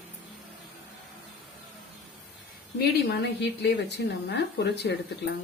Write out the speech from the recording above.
மீடியமான ஹீட்லேயே வச்சு நம்ம பொரிச்சு எடுத்துக்கலாங்க.